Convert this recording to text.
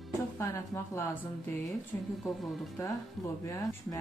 Çox qaynatmaq lazım deyil, çünki qovrulduqda lobya pişməyə.